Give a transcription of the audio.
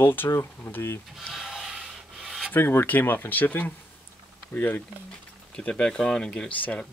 Voltro, the fingerboard came off in shipping. We got to get that back on and get it set up.